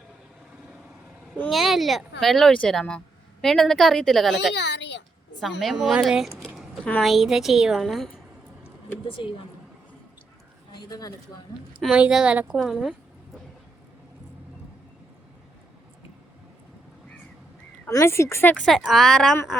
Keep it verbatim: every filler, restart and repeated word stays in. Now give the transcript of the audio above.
ഇങ്ങനെയല്ല. വെള്ളം ഒഴിച്ചു തരാമോ? വേണ്ട, നിനക്ക് അറിയത്തില്ല കലക്കാൻ. സമയം പോലെ. അതെ, മൈദ ചെയ്യുവാണ്. എന്ത് ചെയ്യുവാണ്? മൈദ കലക്കുവാണ്. മൈദ കലക്കുവാണ്. അമ്മ സിക്സ് എക്സ് ആറാം.